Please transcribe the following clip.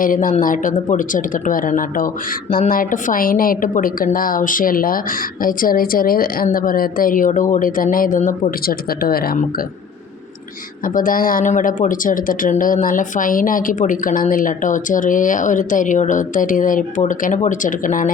അരി നന്നായിട്ടൊന്ന് പൊടിച്ചെടുത്തിട്ട് വരണം കേട്ടോ. നന്നായിട്ട് ഫൈനായിട്ട് പൊടിക്കേണ്ട ആവശ്യമില്ല. ചെറിയ ചെറിയ എന്താ പറയുക തരിയോട് കൂടി തന്നെ ഇതൊന്ന് പൊടിച്ചെടുത്തിട്ട് വരാം നമുക്ക്. അപ്പോൾ ഇതാ ഞാനിവിടെ പൊടിച്ചെടുത്തിട്ടുണ്ട്. നല്ല ഫൈനാക്കി പൊടിക്കണമെന്നില്ല കേട്ടോ. ചെറിയ ഒരു തരിയോട് തരിപ്പൊടുക്കനെ പൊടിച്ചെടുക്കണതാണ്.